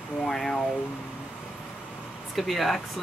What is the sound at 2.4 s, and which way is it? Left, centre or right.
Speech, centre.